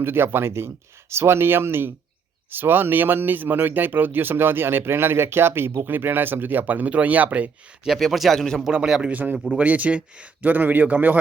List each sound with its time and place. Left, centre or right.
0.0 s speech: right
7.9 s speech: centre
8.6 s a man's voice: centre